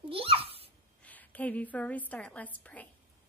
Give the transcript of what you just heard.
Yes! Okay, before we start, let's pray.